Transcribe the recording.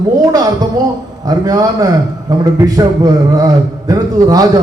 மூணு அர்த்தமும் அருமையான நம்முடைய பிஷப் தினத்து ராஜா.